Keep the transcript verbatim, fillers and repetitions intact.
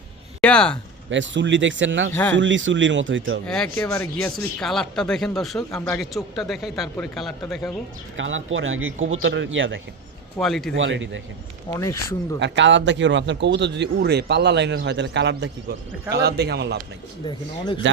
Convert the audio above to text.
ইয়া। ভাই সুল্লি দেখছেন না? হ্যাঁ। সুল্লি সুল্লির মতো হইতে হবে। একেবারে গিয়াসুলি কালারটা দেখেন দর্শক, আমরা আগে চোখটা দেখাই তারপরে কালারটা দেখাবো। কালার পরে, আগে কবুতরের ইয়া দেখেন, কোয়ালিটি কোয়ালিটি দেখেন, অনেক সুন্দর। আর কালারটা কি করবেন? আপনার কবুতর যদি উড়ে পাল্লা লাইনের হয় তাহলে কালারটা কি করবেন? কালার দেখে আমার লাভ নাই। দেখেন অনেক।